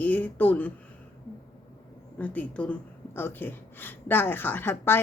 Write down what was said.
ตุล ราศีตุลโอเค ได้ค่ะ ถัดไป